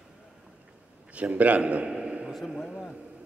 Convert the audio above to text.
Sembrando. No se mueva.